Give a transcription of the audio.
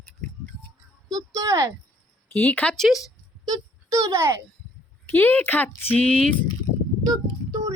কি খাচ্ছিস? কি খাচ্ছিস?